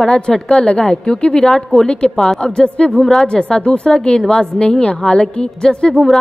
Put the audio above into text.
बड़ा झटका लगा है, क्योंकि विराट कोहली के पास अब जसप्रीत बुमराह जैसा दूसरा गेंदबाज नहीं है। हालांकि जसप्रीत बुमराह।